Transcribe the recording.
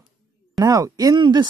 Now in this